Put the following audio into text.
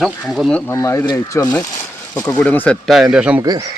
നമുക്കൊന്ന് നന്നായി ദ്രവിച്ച് വന്ന് ഒക്കെ കൂടി ഒന്ന് സെറ്റായതിന് ശേഷം നമുക്ക്